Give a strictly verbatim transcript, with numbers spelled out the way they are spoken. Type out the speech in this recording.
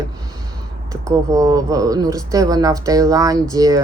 Такого, ну, росте вона в Таїланді.